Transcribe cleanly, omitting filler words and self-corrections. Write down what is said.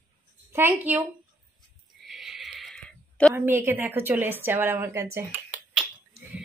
Thank you. তো আমার মেয়েকে দেখো চলে এসছে আবার আমার কাছে।